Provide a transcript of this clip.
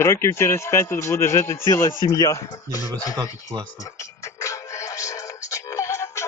Років через 5 тут буде жити ціла сім'я. Ні, ну висота тут класна.